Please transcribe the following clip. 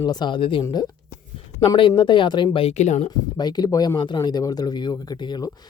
സാധ്യതയുണ്ട്. നമ്മുടെ ഇന്നത്തെ യാത്രയും ബൈക്കിലാണ്. ബൈക്കിൽ പോയാൽ മാത്രമാണ് ഇതേപോലത്തെ വ്യൂ ഒക്കെ കിട്ടുകയുള്ളൂ.